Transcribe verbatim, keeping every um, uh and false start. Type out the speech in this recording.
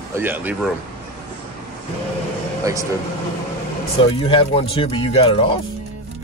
Uh, yeah, leave room. Thanks, dude. So you had one too, but you got it off?